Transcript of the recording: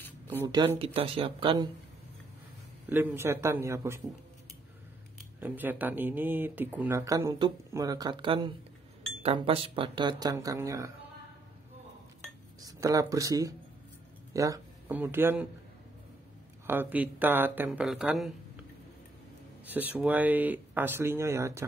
Kemudian kita siapkan lem setan ya bosku. Lem setan ini digunakan untuk merekatkan kampas pada cangkangnya. Setelah bersih ya, kemudian kita tempelkan sesuai aslinya ya.